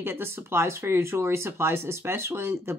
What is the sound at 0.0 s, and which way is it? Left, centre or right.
Speech, right.